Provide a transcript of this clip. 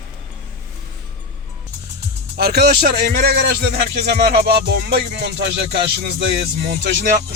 Arkadaşlar, Emre Garaj'dan herkese merhaba. Bomba gibi montajla karşınızdayız. Montajını yapmış.